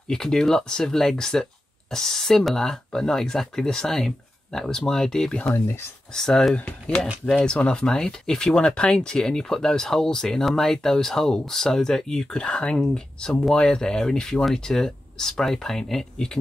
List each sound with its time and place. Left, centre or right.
0.1 s speech: centre
6.5 s speech: left